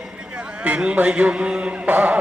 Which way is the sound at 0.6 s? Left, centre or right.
Right.